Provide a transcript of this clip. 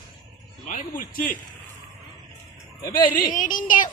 ഉമ്മാനൊക്കെ വിളിച്ച്. വീടിന്റെ.